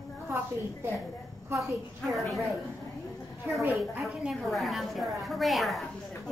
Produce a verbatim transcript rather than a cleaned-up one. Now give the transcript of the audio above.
Coffee thing, coffee carafe. Carafe, I can never pronounce it. Carafe.